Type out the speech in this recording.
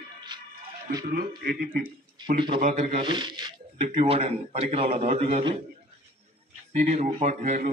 మిత్రులు ఏటీపీ పులి ప్రభాకర్ గారు, డిప్యూటీ వార్డెన్ పరికరాల రాజు గారు, సీనియర్ ఉపాధ్యాయులు.